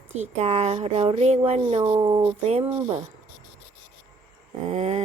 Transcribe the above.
จิกาเราเรียกว่า November.